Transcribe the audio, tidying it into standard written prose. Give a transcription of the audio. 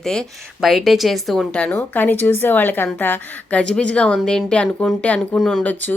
బయటే చేస్తూ ఉంటాను. కానీ చూసే వాళ్ళకంతా గజిబిజిగా ఉందేంటి అనుకుంటే అనుకుని ఉండొచ్చు.